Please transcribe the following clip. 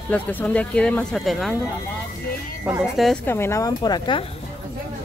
Los que son de aquí de Mazatenango, cuando ustedes caminaban por acá,